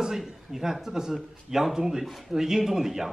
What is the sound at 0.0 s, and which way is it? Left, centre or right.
A man's voice, centre.